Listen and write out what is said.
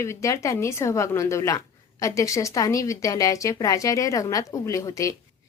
विद्यार्थ्यांनी सहभाग नोंदवला. अध्यक्षस्थानी विद्यालयाचे प्राचार्य रंगनाथ उगले होते.